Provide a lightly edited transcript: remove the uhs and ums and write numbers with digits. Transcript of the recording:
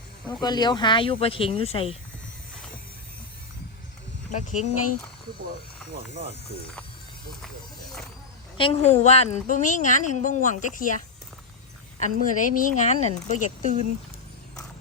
หนูก็เลี้ยวหาอยู่ปลาเข็งอยู่ใส่ ปลาเข็งไง คือบ่ง่วงนอนสู่ แห่งหูว่าอั่นบ่มีงานแห่งบ่ง่วงจักเทีย อันมือได้มีงานนั่นบ่อยากตื่น